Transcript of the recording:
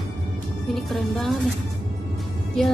Ini keren banget nih. Dia.